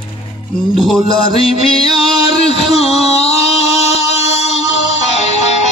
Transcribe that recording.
ڈھولا رحیم یار خان۔